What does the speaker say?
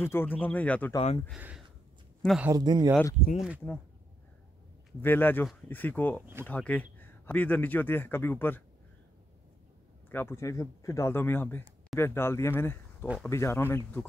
तोड़ दूंगा मैं या तो टांग ना। हर दिन यार कौन इतना वेला जो इसी को उठा के, अभी इधर नीचे होती है कभी ऊपर, क्या पूछें। फिर डालता हूँ मैं यहाँ पे डाल दिया मैंने। तो अभी जा रहा हूँ मैं दुकान।